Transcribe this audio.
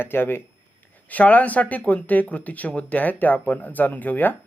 यावे. शाळांसाठी कोणते कृतीचे मुद्दे आहेत ते आपण जाणून घेऊया.